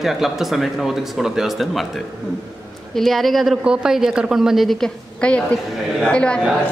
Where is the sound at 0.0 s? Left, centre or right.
Centre.